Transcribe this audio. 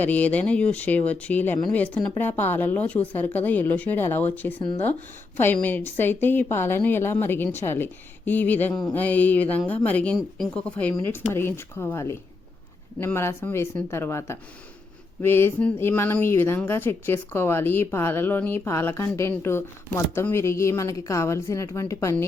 ఏదైనా యూజ్ చేయవచ్చు. ఈ లెమన్ వేస్తున్నప్పుడే ఆ పాలల్లో చూసారు కదా ఎల్లో షేడ్ ఎలా వచ్చేసిందో. 5 మినిట్స్ అయితే ఈ పాలను ఎలా మరిగించాలి. ఈ విధంగా ఇంకొక 5 మినిట్స్ మరిగించుకోవాలి. నిమ్మరసం వేసిన తర్వాత మనం ఈ విధంగా చెక్ చేసుకోవాలి. ఈ పాలలోని పాల కంటెంట్ మొత్తం విరిగి మనకి కావలసినటువంటి పన్నీర్.